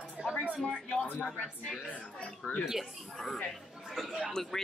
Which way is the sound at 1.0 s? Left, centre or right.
Left.